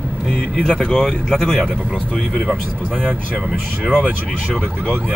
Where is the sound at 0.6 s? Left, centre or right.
Centre.